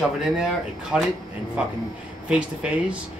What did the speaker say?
Shove it in there and cut it and fucking face to face.